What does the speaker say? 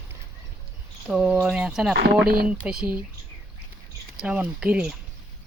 તો અમે છે ને તોડીને પછી જવાનું ઘરે.